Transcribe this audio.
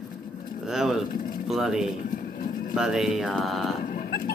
That was bloody, bloody.